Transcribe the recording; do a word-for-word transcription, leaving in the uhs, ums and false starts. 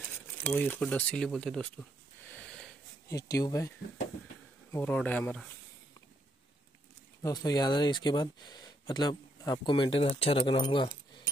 वही उसको डस्ट सीली बोलते हैं दोस्तों। ये ट्यूब है, वो रॉड है हमारा दोस्तों। याद है, इसके बाद मतलब आपको मेंटेनेंस अच्छा रखना होगा।